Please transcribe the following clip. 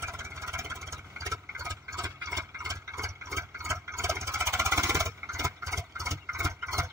(no speech)